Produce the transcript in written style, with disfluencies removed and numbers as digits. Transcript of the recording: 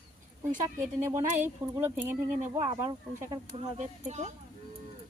পুঁই শাক কেটে নেবো না, এই ফুলগুলো ভেঙে ভেঙে নেবো, আবার পুঁই শাকের ফুল হবে এর থেকে।